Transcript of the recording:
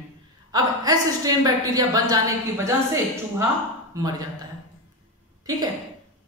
अब S strain bacteria बन जाने की वजह से चूहा मर जाता है, ठीक है।